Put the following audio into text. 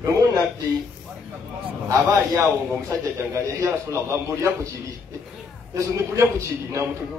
Lumu Nabbi aba ali awo ng'omusajja jangali, ya Rasulallah, mbuulira ku kibi. Yesu, mbuulira ku kibi. Namutunula.